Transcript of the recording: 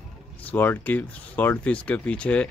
Sword fish के पीछे।